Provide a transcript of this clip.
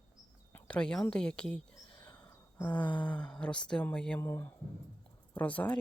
Троянди, який росте в моєму розарі.